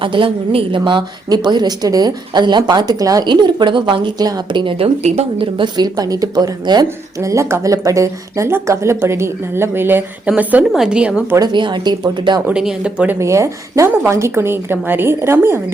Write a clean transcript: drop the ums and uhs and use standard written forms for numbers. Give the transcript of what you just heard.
அதெல்லாம் ஒன்றும் இல்லைம்மா, நீ போய் ரெஸ்ட் எடு, அதெல்லாம் பார்த்துக்கலாம், இன்னொரு புடவை வாங்கிக்கலாம் அப்படின்னதும் தீபா வந்து ரொம்ப ஃபீல் பண்ணிட்டு போகிறாங்க. நல்லா கவலைப்படு, நல்லா கவலைப்படுடி, நல்ல வேலை நம்ம சொன்ன மாதிரி அவன் புடவையை ஆட்டி போட்டுட்டான், உடனே அந்த புடவைய நாம வாங்கிக்கணுங்கிற மாதிரி ரம்யா வந்து.